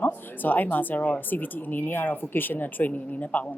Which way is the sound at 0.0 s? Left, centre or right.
Left.